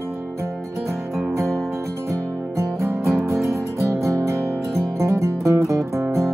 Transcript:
(no speech)